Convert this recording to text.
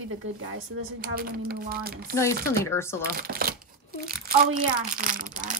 Be the good guy, so this is probably going to be Mulan. And No, you still need Ursula. Oh yeah, I forgot about that.